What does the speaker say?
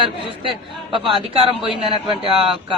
చూస్తే పాపం అధికారం పోయిందన్నటువంటి ఆ యొక్క.